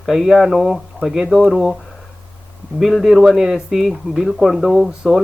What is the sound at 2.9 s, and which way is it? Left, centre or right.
Speech, centre.